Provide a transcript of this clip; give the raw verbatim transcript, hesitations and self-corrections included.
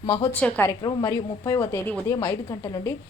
మహోత్సవ కార్యక్రమం మరియు ముప్పైవ తేదీ ఉదయం ఐదు గంటల నుండి.